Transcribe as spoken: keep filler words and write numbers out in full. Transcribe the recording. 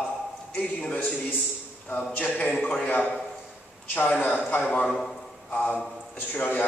Eight universities, uh, Japan, Korea, China, Taiwan, um, Australia.